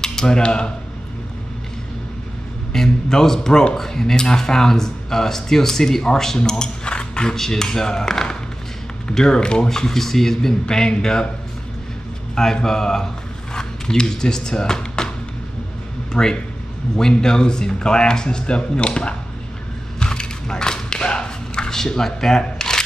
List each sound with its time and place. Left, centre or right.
0.0 s cutlery: centre
2.7 s speech: centre
12.6 s speech: centre
16.1 s speech: centre
20.0 s a sound: left
21.7 s speech: centre